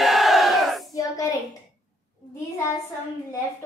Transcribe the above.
Yes, you're correct. These are some left.